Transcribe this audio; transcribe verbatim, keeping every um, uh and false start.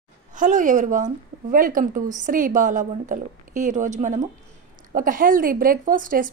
Hello everyone, welcome to Sri Bala వంటలు. ఈరోజు మనము ఒక హెల్దీ బ్రేక్ఫాస్ట్.